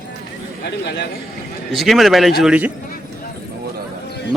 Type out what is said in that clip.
याची किंमत आहे बैलांची जोडीची?